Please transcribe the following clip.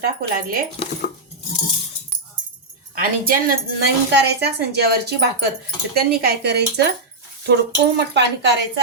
टाकू लागले. आणि ज्यांना नवीन करायचं असेल ज्वारीची भाकर, तर त्यांनी काय करायचं, थोडं कोमट पाणी करायचं.